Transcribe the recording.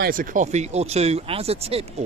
Us a coffee or two as a tip.